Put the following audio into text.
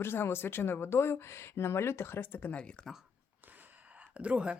Бризгаємо свяченою водою і намалюйте хрестики на вікнах. Друге.